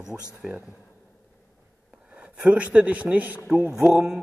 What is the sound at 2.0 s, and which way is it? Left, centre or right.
A man's voice, centre.